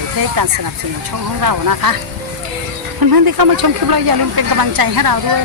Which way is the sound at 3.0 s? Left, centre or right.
Right.